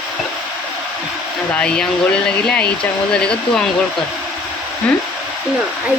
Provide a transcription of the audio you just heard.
आता आई आंघोळीला गेली. आईची आंघोळ झाली का तू आंघोळ कर. हम्म? आई.